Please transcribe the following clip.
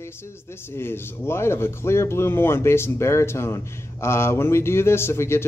Basses. This is Light of a Clear Blue Morn, bass and baritone. When we do this, if we get to